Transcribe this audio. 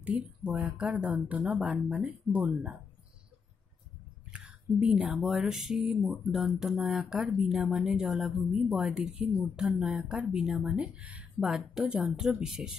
তীর বয়াকার দন্তন বান মানে বন্যা। বীণা বয়রস্যি দন্তনয়াকার বীণা মানে জলাভূমি, বয়দীর্ঘী মূর্ধন্যয়াকার বীণা মানে বাদ্যযন্ত্র বিশেষ।